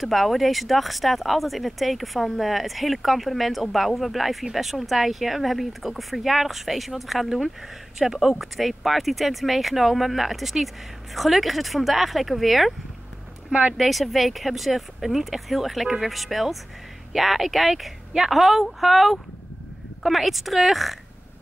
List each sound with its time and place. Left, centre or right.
0.0 s speech: centre
13.5 s speech: right
13.7 s speech: centre